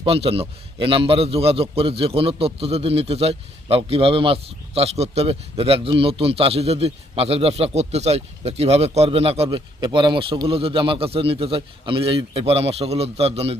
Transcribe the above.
55। এই নাম্বারে যোগাযোগ করে যে কোনো তথ্য যদি নিতে চাই বা কীভাবে মাছ চাষ করতে হবে, যদি একজন নতুন চাষি যদি মাছের ব্যবসা করতে চায় তা কীভাবে করবে না করবে, এ পরামর্শগুলো যদি আমার কাছে নিতে চাই, আমি এই পরামর্শগুলো তার জন্য।